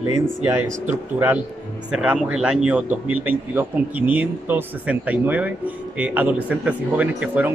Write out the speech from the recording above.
Violencia estructural. Cerramos el año 2022 con 569 adolescentes y jóvenes que fueron